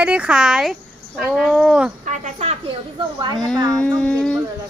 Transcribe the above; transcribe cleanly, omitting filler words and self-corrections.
ได้ขาย โอ้ ขายแต่ชาเขียวที่ส่งไว้แล้วก็นมเย็นหมดเลย